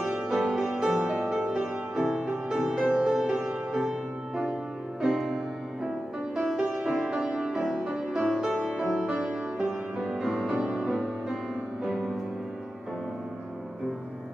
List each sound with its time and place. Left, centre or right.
0.0 s music: centre
5.0 s music: centre